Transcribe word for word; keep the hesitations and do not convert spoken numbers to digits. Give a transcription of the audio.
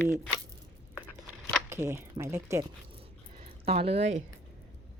โอเค หมายเลขเจ็ด ต่อเลย